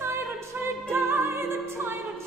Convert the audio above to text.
Tyrant shall die, the tyrant.